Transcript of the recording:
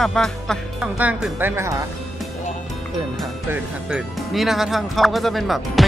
ไปไปต้องตั้งตื่นเต้นไหมคะ ตื่นค่ะตื่นค่ะตื่นนี่นะคะทางเข้าก็จะเป็นแบบ